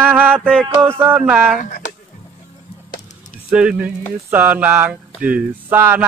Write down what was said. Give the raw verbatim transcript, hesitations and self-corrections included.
Hatiku senang. Di sini senang, di sana.